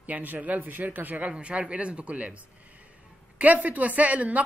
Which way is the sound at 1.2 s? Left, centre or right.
Right.